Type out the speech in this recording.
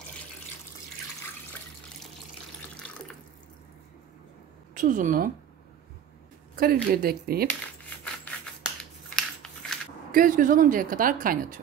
Tuzunu, karabiberi de ekleyip göz göz oluncaya kadar kaynatıyorum.